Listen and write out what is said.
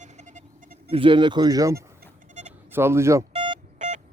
Üzerine koyacağım. Sallayacağım.